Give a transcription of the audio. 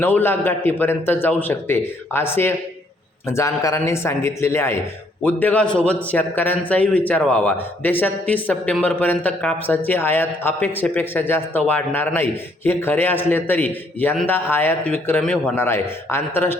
9 लाख गाठीपर्यंत जाऊ शकते, असे जाणकारांनी सांगितलेले आहे. उद्योगासोबत शेतकऱ्यांचाही विचार व्हावा. देशात 30 सप्टेंबरपर्यंत कापसाची आयात अपेक्षेपेक्षा जास्त वाढणार नाही हे खरे असले तरी यंदा आयात विक्रमी होणार आहे. आंतरराष्ट्रीय.